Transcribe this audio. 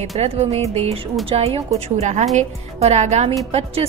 नेतृत्व में देश ऊंचाइयों को छू रहा है और आगामी 25